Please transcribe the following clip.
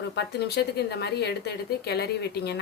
ஒரு 10 நிமிஷத்துக்கு இந்த மாதிரி எடுத்து எடுத்து கிளறி விட்டிங்கன்னா.